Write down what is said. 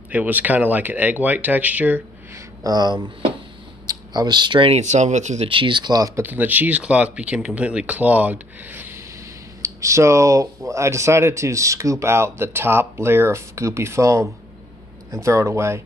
It was kind of like an egg white texture. I was straining some of it through the cheesecloth, but then the cheesecloth became completely clogged. So I decided to scoop out the top layer of goopy foam and throw it away.